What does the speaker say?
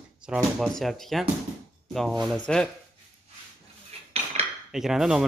Chiroyli bosishyapti ekan. Xudo xohlasa, ekranda nomer.